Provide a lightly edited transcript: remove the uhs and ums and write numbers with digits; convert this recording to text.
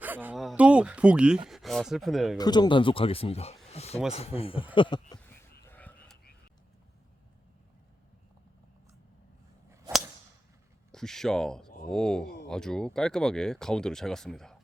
또 보기. 아, 슬프네요 이거. 표정 단속하겠습니다. 정말 슬픕니다. Good shot. 오, 아주 깔끔하게 가운데로 잘 갔습니다.